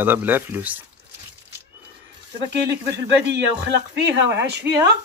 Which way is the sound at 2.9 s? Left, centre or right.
Right.